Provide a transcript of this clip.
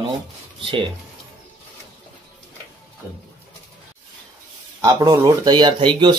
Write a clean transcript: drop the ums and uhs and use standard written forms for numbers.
છે. આપણો લોટ તૈયાર થઈ ગયો.